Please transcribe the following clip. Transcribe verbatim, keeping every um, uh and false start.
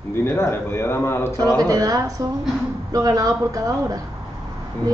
Un dineral, le podía dar más a los O sea, lo que te trabajadores. da son lo ganado por cada hora.